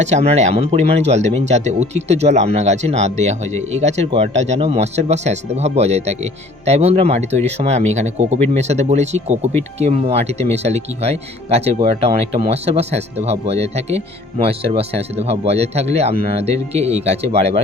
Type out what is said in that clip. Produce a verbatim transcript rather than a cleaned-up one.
গাছে আপনারা এমন পরিমাণে জল দেবেন যাতে অতিরিক্ত জল আপনার গাছে না দেওয়া হয়ে যায়, এই গাছের গোড়াটা যেন ময়েশ্চার বা স্যাঁতস্যাঁতে ভাব বজায় থাকে। তাই বন্ধুরা, মাটি তৈরির সময় আমি এখানে কোকোপিট মেশাতে বলেছি। কোকোপিটকে মাটিতে মেশালে কি হয়, গাছের গোড়াটা অনেকটা ময়েশ্চার বা স্যাঁতস্যাঁতে ভাব বজায় থাকে। ময়েশ্চার বা স্যাঁতস্যাঁতে ভাব বজায় থাকলে আপনাদেরকে এই গাছে বারে বারে।